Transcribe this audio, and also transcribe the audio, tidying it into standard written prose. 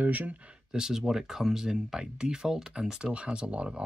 Version. This is what it comes in by default and still has a lot of